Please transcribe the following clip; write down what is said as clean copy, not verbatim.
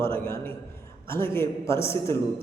కానీ, అలాగే పరిస్థితులు.